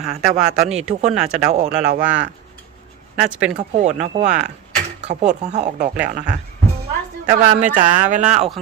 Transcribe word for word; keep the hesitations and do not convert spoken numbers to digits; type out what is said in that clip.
แต่ว่าตอนนี้ทุกคนน่าจะเดาออกแล้วล่ะว่า น่าจะเป็นข้าวโพดเนาะเพราะว่าข้าวโพดของเขาออกดอกแล้วนะคะ แต่ว่าแม่จ๋าเวลาออกข้าง